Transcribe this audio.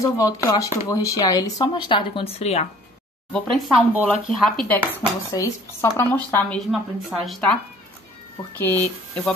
Eu volto que eu acho que eu vou rechear ele só mais tarde quando esfriar. Vou prensar um bolo aqui rapidex com vocês, só pra mostrar mesmo a prensagem, tá? Porque eu vou